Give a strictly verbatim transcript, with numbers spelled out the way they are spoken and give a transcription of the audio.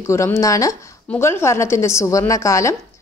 ഖുറം എന്നാണ്. മുഗൾ ഭരണത്തിന്റെ സുവർണകാലം.